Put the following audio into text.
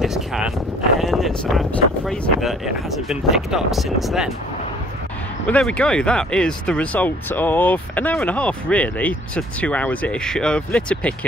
This can, and it's absolutely crazy that it hasn't been picked up since then. Well, there we go. That is the result of an hour and a half, really, to 2 hours-ish of litter picking.